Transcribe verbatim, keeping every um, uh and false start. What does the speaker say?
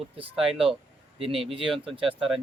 పూర్తి స్థాయిలో దీన్ని విజయవంతం చేస్తారని.